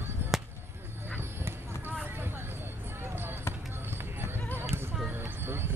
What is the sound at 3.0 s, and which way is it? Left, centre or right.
Basketball bounce, right.